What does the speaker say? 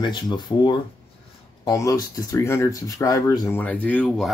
Mentioned before, almost to 300 subscribers, and when I do, we'll